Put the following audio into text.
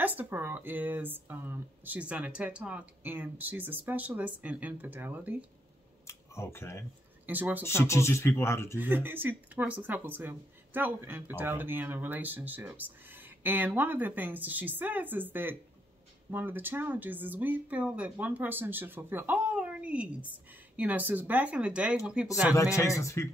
Esther Perel is, she's done a TED Talk, and she's a specialist in infidelity. Okay. And she works with couples. She teaches people how to do that? She works with couples who have dealt with infidelity in their relationships. And one of the things that she says is that one of the challenges is we feel that one person should fulfill all our needs. You know, so back in the day when people got married. So that chases people.